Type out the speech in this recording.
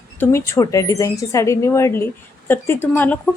तुम्ही छोट्या डिझाईनची साडी निवडली तर ती तुम्हाला खूप.